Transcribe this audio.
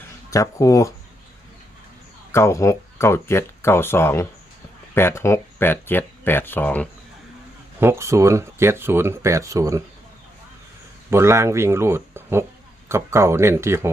จับคู่ 96 97 92 86 87 82 60 70 80 บนล่างวิ่งรูด 6 กับ 9 เน้นที่